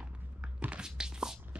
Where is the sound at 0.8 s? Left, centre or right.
Centre.